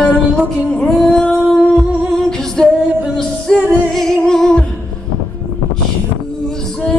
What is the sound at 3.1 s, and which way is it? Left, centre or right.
Singing, centre.